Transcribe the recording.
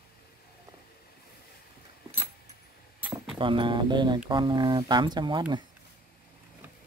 Còn đây là con 800W này.